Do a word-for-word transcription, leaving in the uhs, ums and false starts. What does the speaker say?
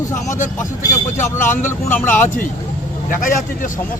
আমাদের পাশে থেকে বলছে, আপনারা আন্দোলন করুন, আমরা আছি। দেখা যাচ্ছে যে সমস্ত।